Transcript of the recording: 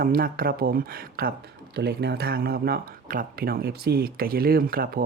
ำนักครับผมครับตัวเลขแนวทางเนาะครับเนาะครับพี่น้อง FC ก็อย่าลืมครับผม